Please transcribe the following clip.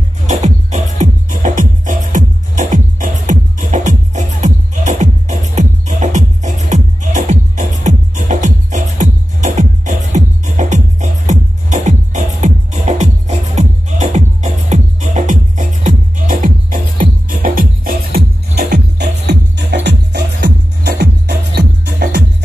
(no speech)